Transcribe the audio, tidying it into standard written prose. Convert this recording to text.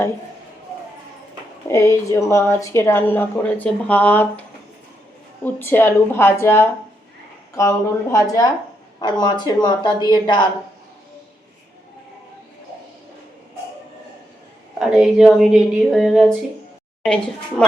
এই যে মা আজকে রান্না করেছে ভাত, উচ্ছে আলু ভাজা, কামরুল ভাজা আর মাছের মাথা দিয়ে ডাল। আর এই যে আমি রেডি হয়ে গেছি। এই যে।